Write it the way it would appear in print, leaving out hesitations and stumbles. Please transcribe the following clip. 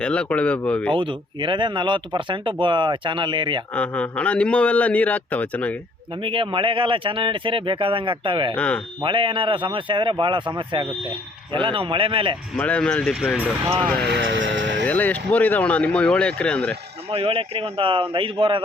ಎಲ್ಲ ಕೊಳವೆ ಬಾವಿ. ಹೌದು, ಇರೋದೇ 40% ಚಾನಲ್ ಏರಿಯಾ. ಹಾಂ ಹಾಂ ಅಣ್ಣ, ನಿಮ್ಮವೆಲ್ಲ ನೀರು ಆಗ್ತಾವ ಚೆನ್ನಾಗಿ? ನಮಗೆ ಮಳೆಗಾಲ ಚೆನ್ನಾಗಿ ನಡೆಸಿದ್ರೆ ಬೇಕಾದಂಗೆ ಆಗ್ತವೆ. ಮಳೆ ಏನಾರ ಸಮಸ್ಯೆ ಆದ್ರೆ ಬಹಳ ಸಮಸ್ಯೆ ಆಗುತ್ತೆ. ಎಲ್ಲ ನಾವು ಮಳೆ ಮೇಲೆ. ಮಳೆ ಮೇಲೆ ಡಿಪೆಂಡ್. ಎಲ್ಲ ಎಷ್ಟು ಬೋರ್ ಇದಾವಣ್ಣ ನಿಮ್ಮ 7 ಎಕರೆ ಅಂದ್ರೆ? ನಮ್ಮ 7 ಎಕರೆಗೆ ಒಂದು 5 ಬೋರ್.